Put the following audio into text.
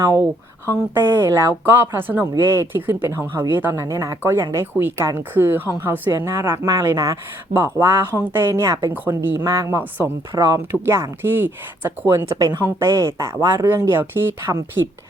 าฮ่องเต้แล้วก็พระสนมเย่ที่ขึ้นเป็นฮองเฮาเย่ตอนนั้นเนี่ยนะก็ยังได้คุยกันคือฮองเฮาเซียนน่ารักมากเลยนะ บอกว่าฮ่องเต้เนี่ยเป็นคนดีมากเหมาะสมพร้อมทุกอย่างที่จะควรจะเป็นฮ่องเต้ แต่ว่าเรื่องเดียวที่ทำผิด